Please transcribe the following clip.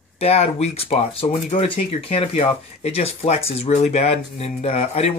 bad weak spot. So when you go to take your canopy off, it just flexes really bad, and I didn't